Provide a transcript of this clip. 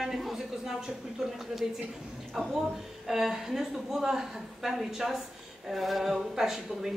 Музикознавчих культурних традицій, або не здобула в певний час у першій половині.